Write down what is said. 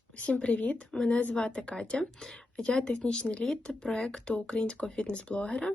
Всім привіт! Мене звати Катя, я технічний лід проекту українського фітнес-блогера.